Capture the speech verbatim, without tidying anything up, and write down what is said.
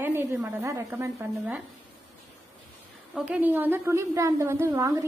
Needle மட்டும் தான் recommend பண்ணுவேன். ஓகே, நீங்கள் வந்து துலிப் பிராண்ட் வந்து வாங்குறீங்க.